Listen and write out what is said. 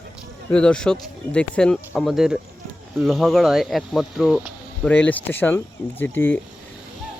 প্রিয় দর্শক, দেখছেন আমাদের লোহাগড়ায় একমাত্র রেল স্টেশন, যেটি।